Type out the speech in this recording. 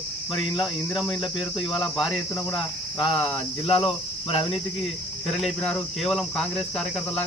మరి ఇందిరమ్మ ఇండ్ల పేరుతో ఇవాళ భారీ ఎత్తున కూడా జిల్లాలో మరి అవినీతికి తెరలేపినారు. కేవలం కాంగ్రెస్ కార్యకర్తలాగా.